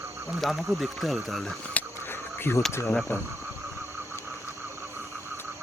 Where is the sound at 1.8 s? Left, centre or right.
Left.